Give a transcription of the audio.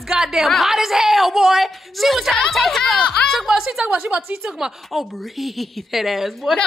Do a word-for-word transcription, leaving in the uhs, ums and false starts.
Goddamn hot as hell, boy. She was trying to talk about, talk about, she talking about, she about, she talking about, oh, breathe that ass, boy. No,